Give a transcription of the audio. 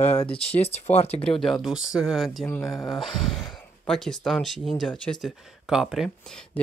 Deci este foarte greu de adus din Pakistan și India aceste capre.